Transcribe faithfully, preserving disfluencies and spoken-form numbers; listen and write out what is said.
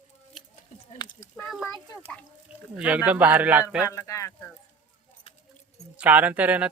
एकदम भारी लागते. कारण तर आहे ना.